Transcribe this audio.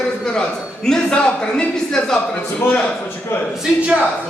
Розбиратися. Не завтра, не післязавтра, сейчас. Почекайте. Сейчас.